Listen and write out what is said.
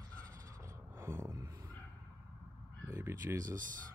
Maybe Jesus.